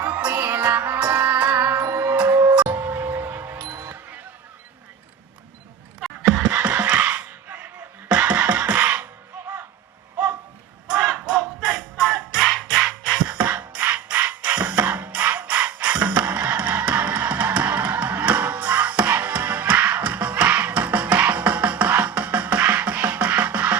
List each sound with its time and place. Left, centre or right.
0.0 s music: centre
1.8 s music: right
2.1 s music: right
6.0 s a sound: centre
6.5 s music: centre
10.9 s music: centre